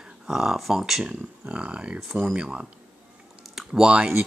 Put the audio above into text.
function, your formula. Y